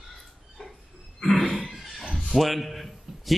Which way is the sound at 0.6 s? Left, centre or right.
Centre.